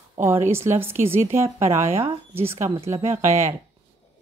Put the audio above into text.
और इस लफ्ज़ की ज़िद है पराया, जिसका मतलब है गैर।